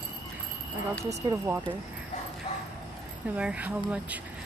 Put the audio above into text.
My dogs are scared of water. No matter how much.